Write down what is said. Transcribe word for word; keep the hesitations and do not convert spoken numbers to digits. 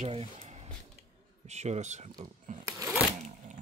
Еще раз.